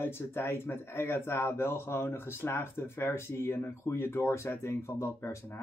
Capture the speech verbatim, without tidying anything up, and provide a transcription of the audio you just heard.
Uit zijn tijd met Agatha wel gewoon een geslaagde versie en een goede doorzetting van dat personage.